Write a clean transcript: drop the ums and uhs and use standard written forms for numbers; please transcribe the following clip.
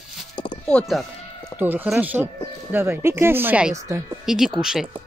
Вот так. Тоже хорошо. Давай, прекращай. Место. Иди кушай.